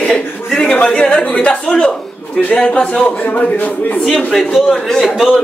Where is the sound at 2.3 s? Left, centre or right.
Left.